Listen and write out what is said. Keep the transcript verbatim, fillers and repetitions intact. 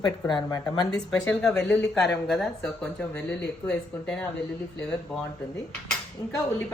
పెట్టుకున్నాను అనమాట. మనది స్పెషల్గా వెల్లుల్లి కారం కదా, సో కొంచెం వెల్లుల్లి ఎక్కువ వేసుకుంటేనే ఆ వెల్లుల్లి ఫ్లేవర్ బాగుంటుంది. ఇంకా ఉల్లిపాయ.